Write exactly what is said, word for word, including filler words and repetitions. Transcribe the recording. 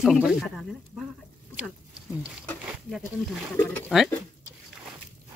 है।